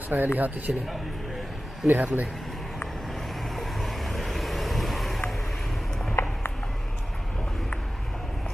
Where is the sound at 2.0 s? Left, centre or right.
Right.